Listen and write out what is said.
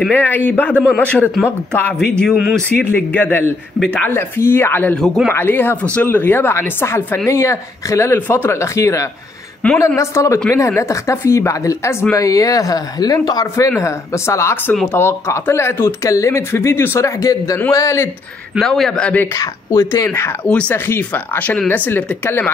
الاجتماعي بعد ما نشرت مقطع فيديو مثير للجدل بتعلق فيه على الهجوم عليها في ظل غيابها عن الساحة الفنية خلال الفترة الأخيرة. منى الناس طلبت منها انها تختفي بعد الأزمة إياها اللي انتوا عارفينها، بس على عكس المتوقع طلعت واتكلمت في فيديو صريح جدا وقالت ناوية ابقى بجحة وتنحة وسخيفة عشان الناس اللي بتتكلم.